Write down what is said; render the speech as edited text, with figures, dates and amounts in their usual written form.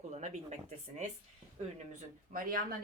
Kullanabilmektesiniz. Ürünümüzün Marianna.